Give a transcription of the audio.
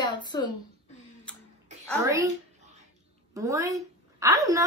2, 3, 1. I don't know.